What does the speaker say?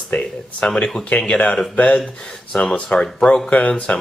Somebody who can't get out of bed, someone's heartbroken,